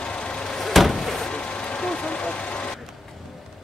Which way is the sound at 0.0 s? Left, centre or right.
Left.